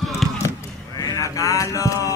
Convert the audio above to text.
Buena, Carlos.